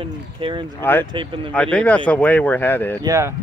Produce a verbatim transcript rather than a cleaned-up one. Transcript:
Karen's videotaping the I think that's the way we're headed. Yeah.